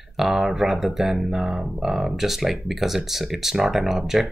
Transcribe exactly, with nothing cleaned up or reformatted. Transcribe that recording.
uh, rather than um, uh, just like because it's it's not an object.